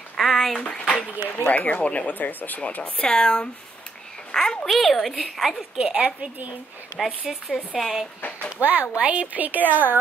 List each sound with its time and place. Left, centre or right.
0.2 s a sound: centre
0.6 s speech: centre
1.4 s speech: left
2.8 s speech: centre
4.3 s a sound: centre
4.6 s a woman's voice: centre
5.8 s a woman's voice: centre
6.0 s a woman's voice: right
7.3 s a woman's voice: centre
8.5 s a woman's voice: right